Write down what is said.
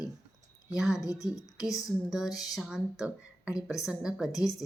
याआधी ती इतकी सुंदर, शांत आणि प्रसन्न कधीच.